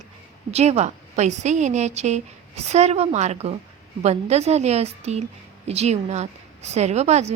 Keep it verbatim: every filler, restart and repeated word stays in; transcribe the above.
जेव्हा पैसे येण्याचे सर्व मार्ग बंद झाले असतील, जीवनात सर्व बाजू.